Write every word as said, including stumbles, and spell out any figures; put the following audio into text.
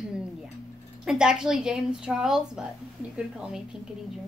Yeah. It's actually James Charles, but you could call me Pinkity Dream.